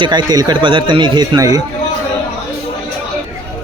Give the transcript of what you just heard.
काही तेलकट पदार्थ मी घेत नाही.